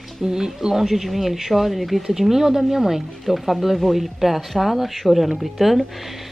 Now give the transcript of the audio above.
E longe de mim ele chora, ele grita de mim ou da minha mãe. Então o Fábio levou ele pra sala, chorando, gritando.